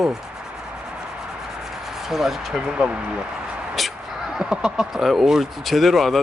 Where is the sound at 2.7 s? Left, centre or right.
Right.